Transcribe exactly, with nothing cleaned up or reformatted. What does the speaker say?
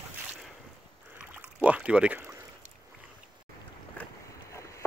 Boah, die war dick.